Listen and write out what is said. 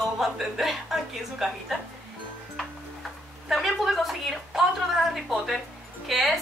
Lo mantendré aquí en su cajita. También pude conseguir otro de Harry Potter, que es